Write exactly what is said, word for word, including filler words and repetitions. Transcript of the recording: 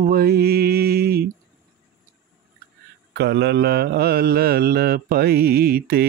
కలల అలలపై.